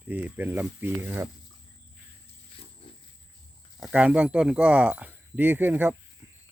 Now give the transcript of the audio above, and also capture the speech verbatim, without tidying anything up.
ที่เป็นลำปีครับ อาการเบื้องต้นก็ดีขึ้นครับ